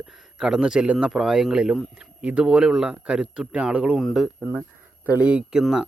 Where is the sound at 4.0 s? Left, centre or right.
Centre.